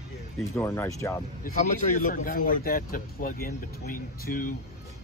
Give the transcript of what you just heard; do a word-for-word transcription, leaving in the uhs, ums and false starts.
He's doing a nice job. How much are you Is it easier for a guy looking forward like that to plug in between two